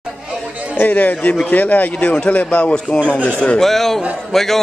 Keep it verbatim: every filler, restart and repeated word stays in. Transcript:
Hey there, Jimmy Kelly. How you doing? Tell everybody what's going on this Thursday. Well, we're going.